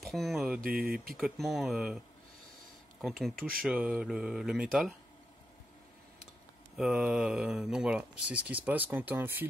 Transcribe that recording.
Prend des picotements quand on touche le métal. Donc voilà, c'est ce qui se passe quand un fil